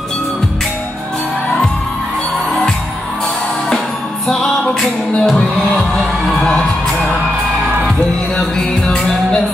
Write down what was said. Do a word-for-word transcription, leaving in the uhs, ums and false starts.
Time will bring the real and. There'll be no remnants.